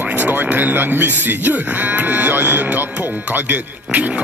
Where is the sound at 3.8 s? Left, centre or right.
Right.